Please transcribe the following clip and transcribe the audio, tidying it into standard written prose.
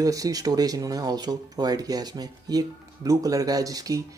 UFS storage इन्होंने also provide किया है इसमें। ये ब्लू कलर का है जिसकी।